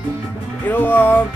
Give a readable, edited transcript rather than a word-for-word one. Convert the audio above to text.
You know,